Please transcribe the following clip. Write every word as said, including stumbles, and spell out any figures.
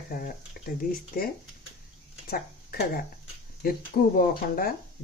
ఇట్లా తీస్తే చక్కగా ఎక్కువ పోకుండా.